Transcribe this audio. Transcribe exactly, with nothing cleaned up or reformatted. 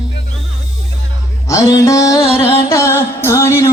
അരണ്ട അരണ്ട നാടിനു.